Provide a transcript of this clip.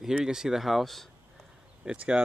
Here you can see the house. It's got